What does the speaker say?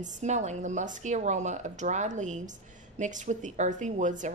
Smelling the musky aroma of dried leaves mixed with the earthy woods.